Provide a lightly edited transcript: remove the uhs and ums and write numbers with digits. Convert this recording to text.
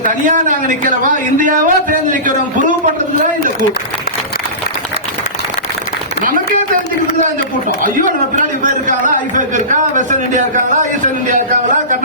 தனியா நாங்க நிக்கிறோமா, இந்தியாவா சேர்ந்து நிக்கிறோம் ப்ரூவ் பண்றதுக்கு தான் இந்த கூட்டம். நமக்கே தெரிஞ்சுக்கிறது தான் இந்த கூட்டம். ஐயோ, நம்ம பின்னாடி பேர் இருக்காங்களா, ஐஃபேக் இருக்கா, வெஸ்டர்ன் இந்தியா இருக்காங்களா, ஈஸ்டர்ன் இந்தியா இருக்காங்களா?